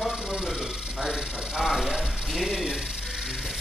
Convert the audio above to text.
Этот. А, я? Не-не-не.